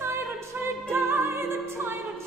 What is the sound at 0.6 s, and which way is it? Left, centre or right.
Music, right.